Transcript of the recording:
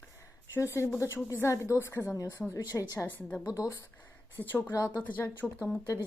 Şöyle söyleyeyim, burada çok güzel bir dost kazanıyorsunuz 3 ay içerisinde. Bu dost sizi çok rahatlatacak, çok da mutlu edecek.